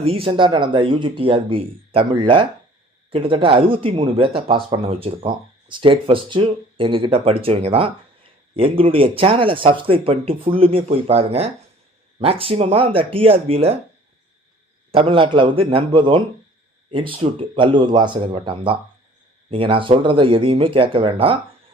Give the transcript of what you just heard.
ரீசெண்டாக நடந்த யூஜிடிஆர்பி தமிழில் கிட்டத்தட்ட 63 பேர்த்த பாஸ் பண்ண வச்சுருக்கோம். ஸ்டேட் ஃபஸ்ட்டு எங்ககிட்ட படித்தவங்க தான். எங்களுடைய சேனலை சப்ஸ்கிரைப் பண்ணிட்டு ஃபுல்லுமே போய் பாருங்கள். மேக்சிமமாக அந்த டிஆர்பியில் தமிழ்நாட்டில் வந்து நம்பர் 1 இன்ஸ்டியூட் வள்ளுவர் வாசகர் வட்டம் தான். நீங்கள் நான் சொல்கிறத எதையுமே கேட்க வேண்டாம்.